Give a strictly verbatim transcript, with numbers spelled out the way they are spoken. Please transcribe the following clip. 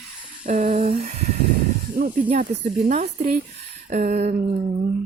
Е, ну, підняти собі настрій. Е,